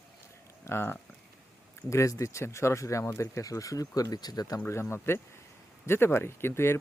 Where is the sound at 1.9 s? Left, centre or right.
Left.